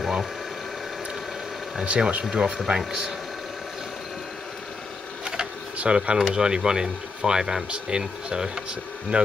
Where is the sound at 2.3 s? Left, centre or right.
Right.